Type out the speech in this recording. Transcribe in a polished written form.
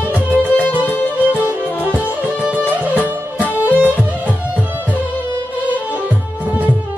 (no speech)